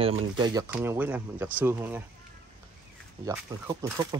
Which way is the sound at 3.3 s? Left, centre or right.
Centre.